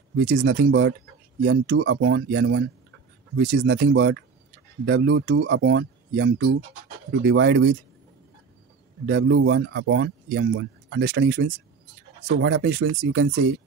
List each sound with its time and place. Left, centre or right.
0.1 s speech: right
9.0 s speech: right